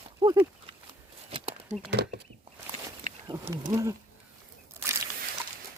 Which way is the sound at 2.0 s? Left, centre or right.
Right.